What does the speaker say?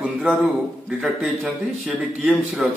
କୁନ୍ଦ୍ରାରୁ detect ହେଇଛନ୍ତି, ସିଏ ବି ଟିଏମସିର।